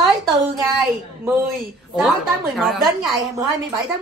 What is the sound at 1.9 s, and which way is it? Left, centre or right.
Speech, centre.